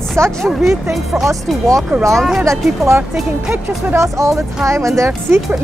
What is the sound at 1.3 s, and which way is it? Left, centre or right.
Speech, right.